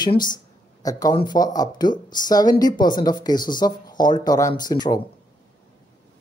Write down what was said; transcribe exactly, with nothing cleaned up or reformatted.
Account for up to seventy percent of cases of Holt-Oram syndrome.